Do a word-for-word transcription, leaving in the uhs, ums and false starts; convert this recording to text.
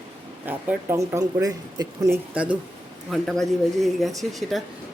তারপর টং টং করে এক্ষুনি দাদু ঘন্টা বাজিয়ে বাজিয়ে গেছে সেটা।